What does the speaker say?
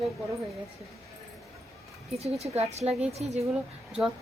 বড় হয়ে গেছে। কিছু কিছু গাছ লাগিয়েছি যেগুলো যত্ন।